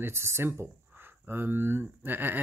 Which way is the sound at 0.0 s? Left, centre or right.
Right.